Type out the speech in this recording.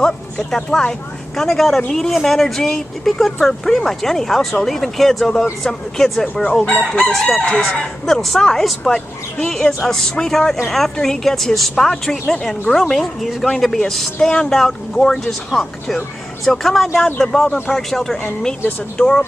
Oh, get that fly. Kind of got a medium energy. It'd be good for pretty much any household, even kids, although some kids that were old enough to respect his little size. But he is a sweetheart, and after he gets his spa treatment and grooming, he's going to be a standout, gorgeous hunk, too. So come on down to the Baldwin Park Shelter and meet this adorable